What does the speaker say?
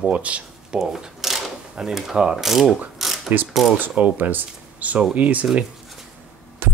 Watch boat and in car. Look, this bolts opens so easily.